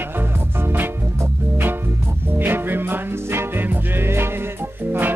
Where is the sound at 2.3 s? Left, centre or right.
Right.